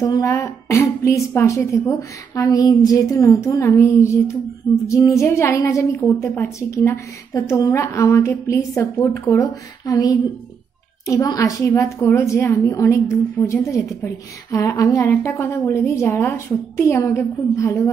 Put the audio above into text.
তোমরা প্লিজ পাশে থেকো। আমি যেহেতু নতুন, আমি যেহেতু নিজেও জানি না যে আমি করতে পারছি কি না, তো তোমরা আমাকে প্লিজ সাপোর্ট করো আমি এবং আশীর্বাদ করো যে আমি অনেক দূর পর্যন্ত যেতে পারি। আর আমি আর একটা কথা বলে দিই, যারা সত্যিই আমাকে খুব ভালোবাসে।